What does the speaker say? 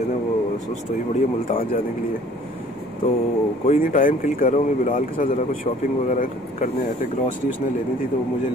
ना वो सुस्त हुई पड़ी है मुल्तान जाने के लिए। तो कोई नहीं, टाइम किल कर रहा हूँ मैं बिलाल के साथ, ज़रा कुछ शॉपिंग वगैरह करने आए थे, ग्रॉसरी उसने लेनी थी तो मुझे।